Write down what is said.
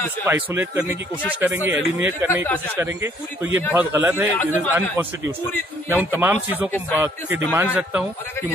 उसको आइसोलेट करने की कोशिश करेंगे, एलिमिनेट करने की कोशिश करेंगे, तो ये बहुत गलत है। This is unconstitutional. मैं उन तमाम चीज़ों को के डिमांड्स रखता हूँ कि।